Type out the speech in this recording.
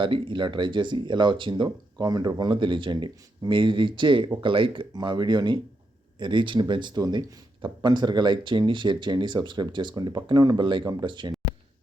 ఇలా ట్రై చేసి ఎలా వచ్చిందో కామెంట్ రూపంలో తెలియచేయండి. మీరు ఇచ్చే ఒక లైక్ మా వీడియోని రీచ్ని పెంచుతుంది. తప్పనిసరిగా లైక్ చేయండి, షేర్ చేయండి, సబ్స్క్రైబ్ చేసుకోండి. పక్కనే ఉన్న bell icon press చేయండి.